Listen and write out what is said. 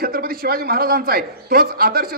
छत्रपती शिवाजी महाराजांचा आहे, तोच आदर्श.